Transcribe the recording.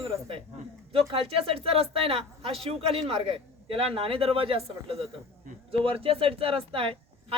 रस्ता आहे. जो खालच्या साईडचा रस्ता आहे ना, हा शिवकालीन मार्ग आहे, त्याला नाणे दरवाजा असं म्हटलं जातं. जो वरच्या साईडचा रस्ता आहे हा.